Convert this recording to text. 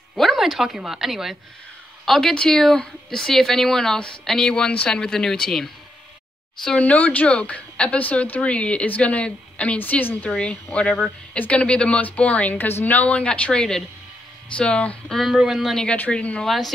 What am I talking about? Anyway, I'll get to you to see if anyone signed with the new team. So no joke, episode 3 is gonna, I mean season 3, whatever, is gonna be the most boring because no one got traded. So remember when Lenny got traded in the last